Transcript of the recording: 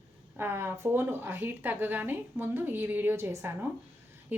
Phone heat తగ్గగానే ముందు ఈ video చేశాను.